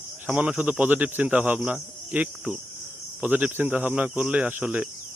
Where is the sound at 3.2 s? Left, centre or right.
Right.